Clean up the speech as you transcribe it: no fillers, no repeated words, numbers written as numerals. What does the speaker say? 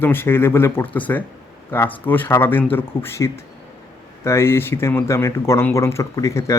একদম সেই লেভেলে পড়তেছে। তো আজকেও সারাদিন ধরে খুব শীত, তাই এই শীতের মধ্যে আমি একটু গরম গরম চটপটি খেতে।